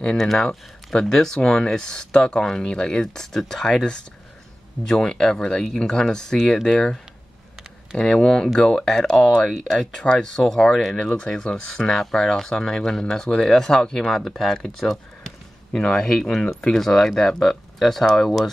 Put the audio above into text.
In and out. But this one is stuck on me. Like, it's the tightest joint ever. Like, you can kind of see it there, and it won't go at all. I tried so hard and it looks like it's gonna snap right off, so I'm not even gonna mess with it. That's how it came out of the package. So, you know, I hate when the figures are like that, but that's how it was.